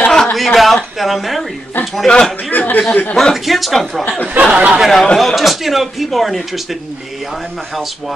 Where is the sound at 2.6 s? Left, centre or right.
Left.